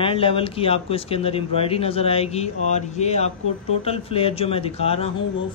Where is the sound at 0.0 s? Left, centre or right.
Centre.